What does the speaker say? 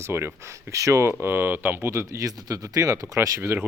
Якщо там буде їздити дитина, то краще відрегулювати.